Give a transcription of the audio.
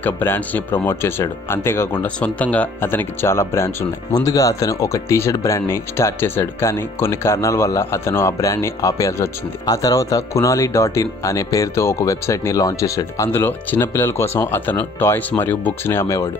Brands ని promote చేశాడు. అంతేకాకుండా సొంతంగా అతనికి చాలా బ్రాండ్స్ ఉన్నాయి. ముందుగా అతను ఒక T shirt brand ని స్టార్ట్ చేశాడు. కానీ కొన్ని కారణాల వల్ల అతను ఆ బ్రాండ్ ని ఆపేయాల్సి వచ్చింది. ఆ తర్వాత kunali.in అనే పేరుతో ఒక వెబ్సైట్ ని లాంచ్ చేశాడు. అందులో చిన్నపిల్లల కోసం అతను టాయ్స్ మరియు బుక్స్ ని అమ్మేవాడు.